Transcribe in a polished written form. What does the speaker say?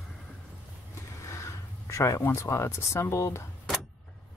Try it once while it's assembled.